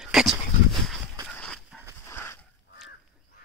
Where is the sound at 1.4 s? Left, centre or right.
Centre.